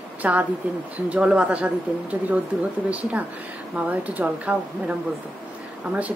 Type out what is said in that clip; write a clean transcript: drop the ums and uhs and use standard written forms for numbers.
চা দিতেন, জল বাতাসা দিতেন। যদি রোদ্দুর হতো বেশি না, বাবা একটু জল খাও এরম বলতো। আমরা।